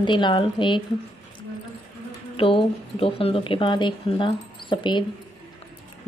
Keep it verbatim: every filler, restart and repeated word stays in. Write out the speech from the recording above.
फंदे लाल, एक, दो, दो फंदों के बाद एक फंदा सफ़ेद।